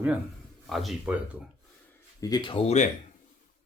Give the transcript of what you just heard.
보면 아주 이뻐요 또. 이게 겨울에.